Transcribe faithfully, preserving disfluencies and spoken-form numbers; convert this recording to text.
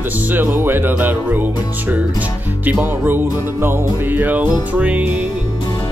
The silhouette of that Roman church. Keep on rolling along the yellow train.